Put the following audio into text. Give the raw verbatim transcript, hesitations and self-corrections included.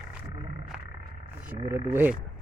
Siguraduhin.